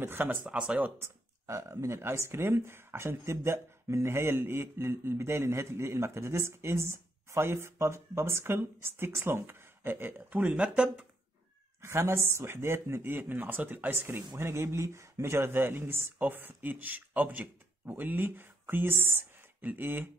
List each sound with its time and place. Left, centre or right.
0.0 s speech: right
0.9 s speech: right
10.4 s speech: centre
11.8 s speech: right
14.3 s speech: right